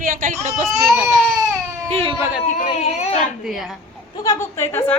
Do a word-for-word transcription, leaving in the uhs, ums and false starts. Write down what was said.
प्रियंका इकडे बसली बघा, टीव्ही बघा तिकडे ही चालू. तू का बघतोय तसा?